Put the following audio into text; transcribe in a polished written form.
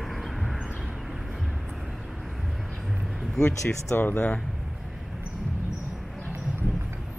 Gucci store there.